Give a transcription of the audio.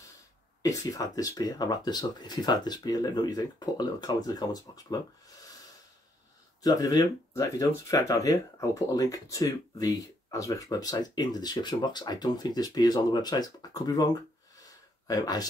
If you've had this beer, I'll wrap this up. If you've had this beer, let me know what you think. Put a little comment in the comments box below. Do that for the video. Do that if you don't, subscribe down here. I will put a link to the Azvex website in the description box. I don't think this beer is on the website. I could be wrong. I